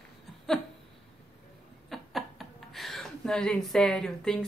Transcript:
Não, gente, sério, tem